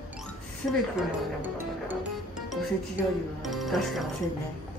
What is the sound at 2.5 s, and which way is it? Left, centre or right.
Speech, centre.